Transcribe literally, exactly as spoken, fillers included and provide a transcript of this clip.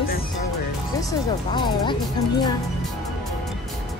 This is a vibe. I can come here.